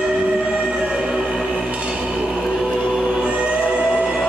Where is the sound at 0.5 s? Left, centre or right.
Right.